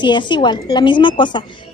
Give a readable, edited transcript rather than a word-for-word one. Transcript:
Sí, es igual, la misma cosa.